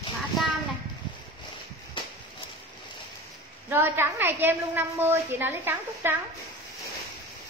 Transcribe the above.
Mã cam này. Rồi trắng này cho em luôn 50, chị nào lấy trắng chút trắng.